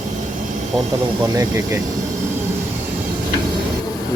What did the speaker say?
Phone talo gone gege.